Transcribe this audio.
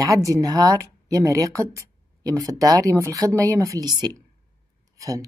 يعدي النهار يا ما راقد، يا ما في الدار، يا ما في الخدمة، يا ما في ال lycée، فهمت؟